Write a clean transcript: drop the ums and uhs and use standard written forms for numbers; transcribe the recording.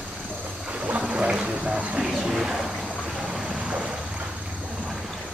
Surprise na ta sa si.